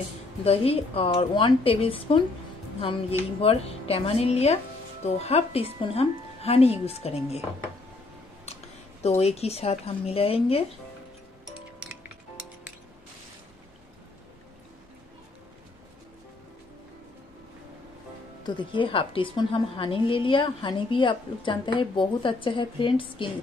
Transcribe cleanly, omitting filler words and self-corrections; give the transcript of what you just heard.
दही और 1 टेबलस्पून हम ये भर टैमारिंड लिया, तो हाफ टी स्पून हम हनी यूज़ करेंगे। तो एक ही साथ हम मिलाएंगे। तो देखिए हाफ टी स्पून हम हनी ले लिया। हनी भी आप लोग जानते हैं बहुत अच्छा है फ्रेंड्स स्किन।